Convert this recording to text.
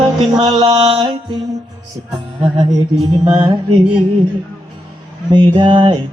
กันมาหลายปีสบายดีไหม ไม่ได้